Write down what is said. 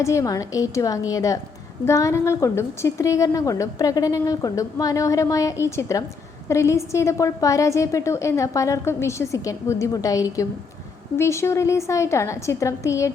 പരാജയമാണ് ഏറ്റുവാങ്ങിയത്. ഗാനങ്ങൾ കൊണ്ടും ചിത്രീകരണം കൊണ്ടും പ്രകടനങ്ങൾ കൊണ്ടും മനോഹരമായ ഈ ചിത്രം റിലീസ് ചെയ്തപ്പോൾ പരാജയപ്പെട്ടു എന്ന് പലർക്കും വിശ്വസിക്കാൻ ബുദ്ധിമുട്ടായിരിക്കും. വിഷു റിലീസായിട്ടാണ് ചിത്രം.